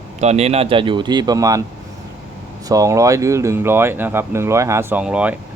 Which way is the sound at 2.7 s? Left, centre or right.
Centre.